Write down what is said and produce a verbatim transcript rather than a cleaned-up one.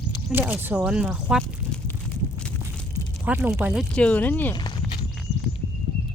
ไม่ได้เอาซ้อนมาควัด ควัดลงไปแล้วเจอนะเนี่ย